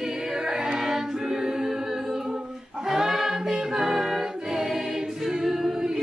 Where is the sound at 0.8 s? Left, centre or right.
Centre.